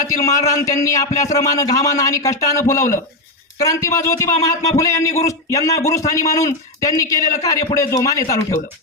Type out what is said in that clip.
माळरान त्यांनी आपल्या श्रमानं, घामानं आणि कष्टानं फुलवलं. क्रांतिबा ज्योतिबा महात्मा फुले यांना गुरुस्थानी मानून त्यांनी केलेलं कार्य पुढे जोमाने चालू ठेवलं.